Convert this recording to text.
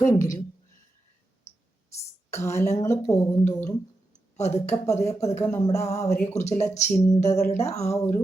എങ്കിലും കാലങ്ങൾ പോകുന്തോറും പതുക്കെ പതുക്കെ പതുക്കെ നമ്മുടെ ആ അവരെക്കുറിച്ചുള്ള ചിന്തകളുടെ ആ ഒരു.